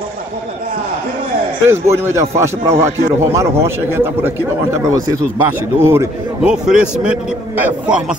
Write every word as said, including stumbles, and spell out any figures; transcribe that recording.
Três bois no meio da faixa para o vaqueiro Romário Rocha. A gente tá por aqui para mostrar para vocês os bastidores no oferecimento de Performance.